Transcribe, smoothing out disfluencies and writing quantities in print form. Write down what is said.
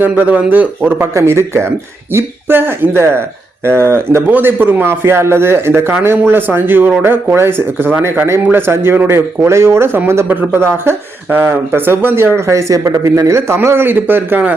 வந்து ஒரு பக்கம் இருக்க, இப்போ இந்த போதைப்பொருள் மாஃபியா அல்லது இந்த கணேமுல்ல சஞ்சீவனோட கொலை, கணேமுல்ல சஞ்சீவனுடைய கொலையோடு சம்பந்தப்பட்டிருப்பதாக இப்போ செவ்வந்தி அவர்கள் கைது செய்யப்பட்ட பின்னணியில் தமிழர்கள் இருப்பதற்கான